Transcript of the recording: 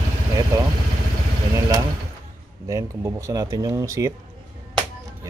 Ito, ganyan lang. Then kung bubuksan natin yung seat,